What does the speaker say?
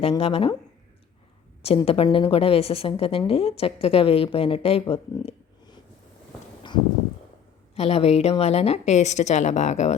విధంగా మనం చింతపండుని కూడా వేసేసాం కదండి, చక్కగా వేగిపోయినట్టు అయిపోతుంది. అలా వేయడం వలన టేస్ట్ చాలా బాగా.